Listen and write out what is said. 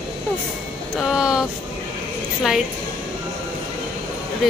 ତ ଫ୍ଲାଇଟ୍।